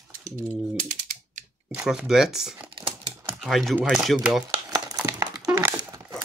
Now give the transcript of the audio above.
O Frost Blitz. O raio dela.